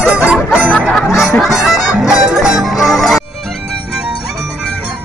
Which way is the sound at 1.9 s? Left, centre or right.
Centre.